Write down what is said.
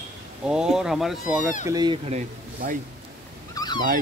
और हमारे स्वागत के लिए ये खड़े हैं भाई। भाई।